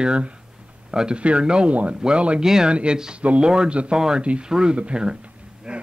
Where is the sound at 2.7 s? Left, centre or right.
Right.